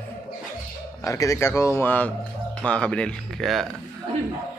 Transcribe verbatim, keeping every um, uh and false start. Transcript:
Architect ako mga mga kabinil. Kaya.